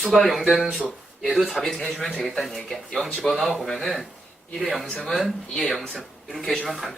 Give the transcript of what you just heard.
수가 0 되는 수, 얘도 답이 해주면 되겠다는 얘기야. 0 집어넣어 보면은 1의 0승은 2의 0승 이렇게 해주면 간편.